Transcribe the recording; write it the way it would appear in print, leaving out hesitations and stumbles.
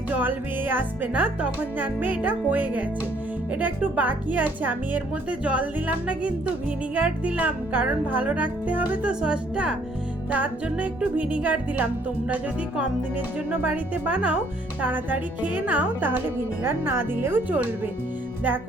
জল বেয়ে আসবে না, তখন জানবে এটা হয়ে গেছে। এটা একটু বাকি আছে, আমি এর মধ্যে জল দিলাম না, কিন্তু ভিনিগার দিলাম, কারণ ভালো রাখতে হবে তো সসটা, তার জন্য একটু ভিনিগার দিলাম। তোমরা যদি কম দিনের জন্য বাড়িতে বানাও, তাড়াতাড়ি খেয়ে নাও, তাহলে ভিনিগার না দিলেও চলবে। দেখো।